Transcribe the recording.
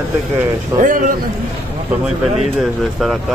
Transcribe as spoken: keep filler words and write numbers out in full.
Que estoy, estoy muy feliz de, de estar acá.